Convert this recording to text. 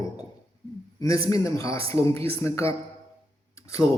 Року. Незмінним гаслом вісника «Слово.